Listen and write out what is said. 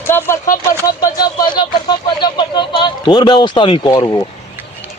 তোর ব্যবস্থা আমি করব।